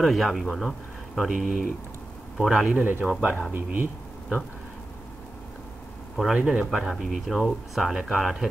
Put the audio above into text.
တော့ရပြီပေါ့နော်။တော့ဒီ border လေးနဲ့လည်းကျွန်တော်ပတ်ထားပြီးပြီနော်။ Border လေးနဲ့လည်းပတ်ထားပြီးပြီ။ကျွန်တော်စာလည်း color ထည့်